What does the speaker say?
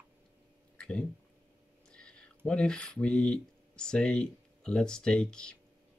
Okay. What if we say, let's take